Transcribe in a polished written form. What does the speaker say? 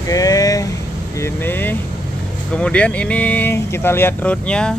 Oke, ini. Kemudian ini kita lihat rootnya.